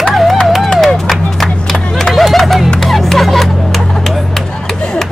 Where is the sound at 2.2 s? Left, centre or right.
Centre.